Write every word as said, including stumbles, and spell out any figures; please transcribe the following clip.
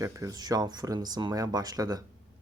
Yapıyoruz. Şu an fırın ısınmaya başladı.